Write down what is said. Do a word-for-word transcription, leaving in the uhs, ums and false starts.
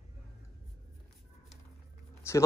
See,